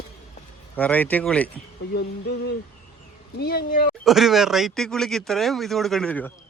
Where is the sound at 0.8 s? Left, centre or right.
Centre.